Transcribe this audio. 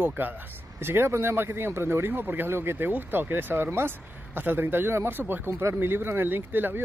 Equivocadas. Y si quieres aprender marketing y emprendedurismo porque es algo que te gusta o querés saber más, hasta el 31 de marzo puedes comprar mi libro en el link de la bio.